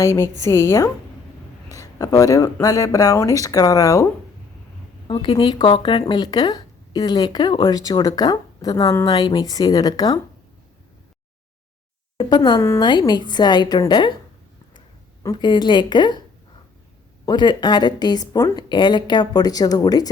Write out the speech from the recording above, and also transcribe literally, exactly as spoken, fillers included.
Mix ചെയ്യാം. അപ്പോൾ ഒരു നല്ല ബ്രൗണിഷ് കളറാവും. നമുക്കിനി കോക്കനട്ട് മിൽക്ക് ഇതിലേക്ക് ഒഴിച്ചു കൊടുക്കാം. ഇത് നന്നായി മിക്സ് ചെയ്തെടുക്കാം. ഇപ്പം നന്നായി മിക്സ് ആയിട്ടുണ്ട്. നമുക്കിതിലേക്ക് ഒരു അര ടീസ്പൂൺ ഏലക്ക പൊടിച്ചത് കൂടി.